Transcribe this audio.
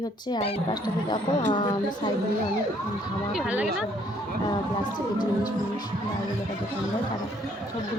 হচ্ছে। আর এই পাশটাতে দেখো সাইড দিয়ে অনেক ধামা সব প্লাস্টিকের জিনিস ফিনিস, বাইরে যারা দোকান দেয় তারা সবগুলো।